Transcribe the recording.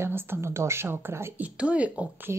Jednostavno došao kraj. I to je ok.